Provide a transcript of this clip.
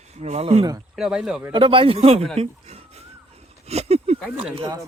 ভালো হবে না। এটা বাইলে হবে। ওটা বাইলে হবে। কাইটে দেন।